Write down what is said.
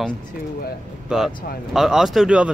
But I'll still do other.